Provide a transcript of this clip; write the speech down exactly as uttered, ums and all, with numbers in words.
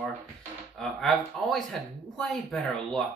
Uh, I've always had way better luck.